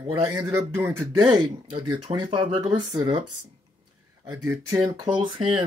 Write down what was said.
What I ended up doing today, I did 25 regular sit-ups. I did 10 close hand